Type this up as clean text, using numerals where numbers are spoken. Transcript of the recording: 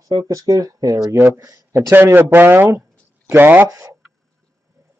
Focus good? There we go. Antonio Brown, Goff.